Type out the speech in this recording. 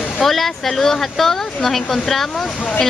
Hola, saludos a todos. Nos encontramos en